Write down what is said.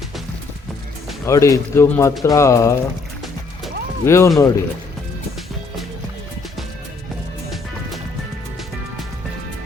ನೋಡಿ, ಇದು ಮಾತ್ರ ವ್ಯೂ ನೋಡಿ.